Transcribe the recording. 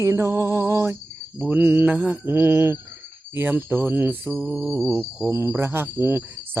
น้อยบุญนัก เจียมตนสู้คมรัก ส